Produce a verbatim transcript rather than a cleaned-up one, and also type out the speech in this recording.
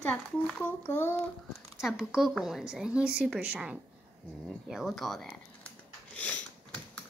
Tapu Koko. Tapu Koko wins, and he's super shiny. Mm-hmm. Yeah, look all that.